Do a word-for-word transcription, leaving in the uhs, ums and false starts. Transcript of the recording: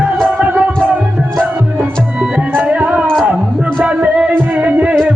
అందుకనే ఈ.